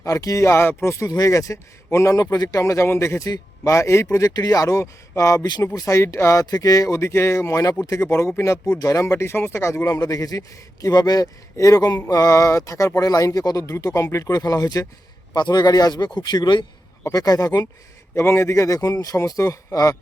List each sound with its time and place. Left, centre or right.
0.0 s speech: left
2.1 s speech: left
2.6 s speech: left
3.2 s a man's voice: left
3.8 s speech: left
4.4 s speech: left
6.4 s speech: left
10.0 s speech: left
15.4 s a man's voice: left
17.0 s speech: left
18.1 s speech: left